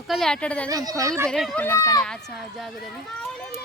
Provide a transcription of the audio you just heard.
ಮಕ್ಕಳಲ್ಲಿ ಆಟ ಆಡೋದ್ರಲ್ಲಿ ಒಂದು ಕಲ್ಲು ಬೇರೆ ಇಟ್ಕೊಂಡು ಕಣೆ ಆ ಜಾಗದಲ್ಲಿ.